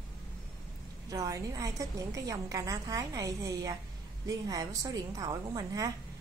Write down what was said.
Rồi nếu ai thích những cái dòng cà na Thái này thì liên hệ với số điện thoại của mình ha.